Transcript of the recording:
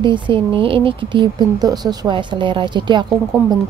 Di sini ini dibentuk sesuai selera. Jadi aku.